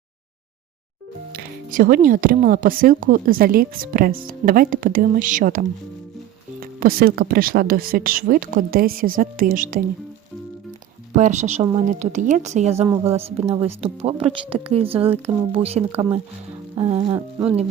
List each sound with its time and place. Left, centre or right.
1.3 s speech: right
11.2 s a woman's voice: right; by 17.6 s centre